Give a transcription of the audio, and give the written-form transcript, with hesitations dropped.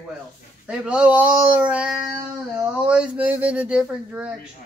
Well. They blow all around. They always move in a different direction.